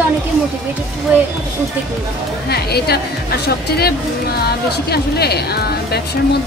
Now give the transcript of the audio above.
অনেকে মোটিভেটেড হয়ে উদ্যোগ নেবে। হ্যাঁ, এটা আর সবচেয়ে বেশি কি আসলে ব্যবসার মধ্যে।